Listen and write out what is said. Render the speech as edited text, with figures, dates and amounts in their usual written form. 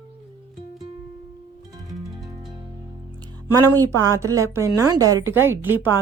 మనం ఈ పాత్ర లేకపోయినా డైరెక్ట్గా ఇడ్లీ